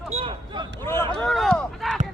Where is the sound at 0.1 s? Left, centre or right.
Right.